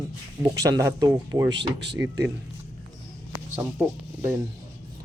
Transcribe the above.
Buksan lahat 2, 4, 6, 18. 10. Then,